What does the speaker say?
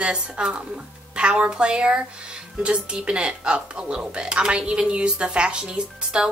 This Power Player and just deepen it up a little bit. I might even use the Fashionista